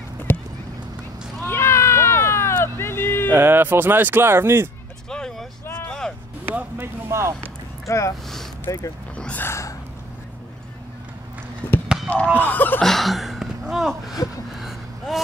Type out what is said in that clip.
Ja, Billy! Volgens mij is het klaar, of niet? Het is klaar, jongens. Het is klaar. Doe wel even een beetje normaal. Ja, zeker. Oh.